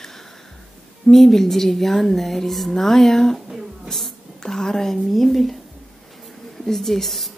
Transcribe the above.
Мебель деревянная, резная, старая мебель. Здесь.